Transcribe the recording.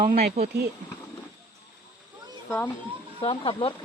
น้องนายโพธิ ซ้อมขับรถ